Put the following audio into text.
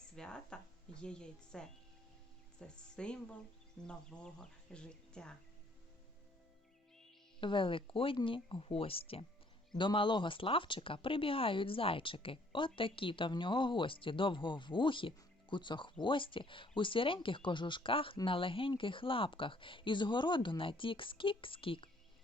Свята є яйце. Це символ нового життя. Великодні гості. До малого Славчика прибігають зайчики. От такі то в нього гості, довговухі, куцохвості, у сіреньких кожушках на легеньких лапках, із городу натік скік-скік.